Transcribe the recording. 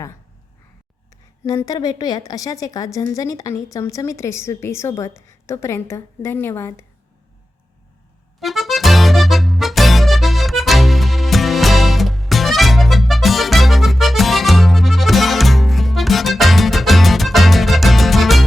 नंतर भेटूयात अशाच एका झणझणीत आणि चमचमीत रेसिपीसोबत. तोपर्यंत धन्यवाद.